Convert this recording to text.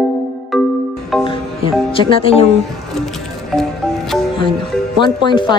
Yan. Check natin yung ano, 1.5.